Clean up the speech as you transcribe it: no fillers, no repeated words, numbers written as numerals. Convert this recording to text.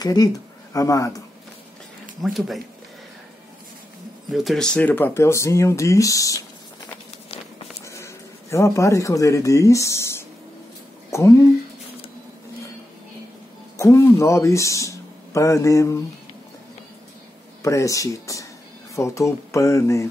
Querido, amado. Muito bem. Meu terceiro papelzinho diz, é uma parte quando ele diz, cum nobis panem prescit. Faltou panem.